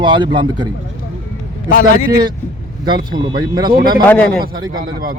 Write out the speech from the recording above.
آواز بلند کری۔ اس کر کے گل سن لو بائی، میرا تھوڑا، میں ساری گل دا جواب۔